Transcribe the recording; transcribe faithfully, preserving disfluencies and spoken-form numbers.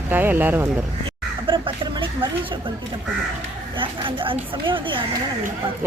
எல்லாரும் வந்துடும். அப்புறம் பத்தரை மணிக்கு மருந்தீஸ்வரர் கோயில் கிட்ட போவோம். யா- அந்த அந்த சமயம் வந்து யார் வேணாலும் நாங்கள் பார்க்கலாம்.